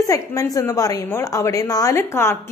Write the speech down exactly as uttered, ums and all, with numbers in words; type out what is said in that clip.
Segments എന്ന് പറയുമ്പോൾ അവിടെ നാല്.